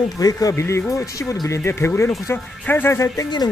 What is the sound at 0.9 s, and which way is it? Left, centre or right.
Speech, left.